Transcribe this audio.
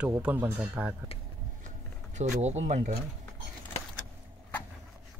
Open பண்ணுறேன் back. So இது open பண்ணுறேன்.